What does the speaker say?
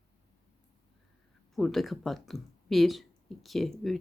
Burada kapattım. 1, 2, 3.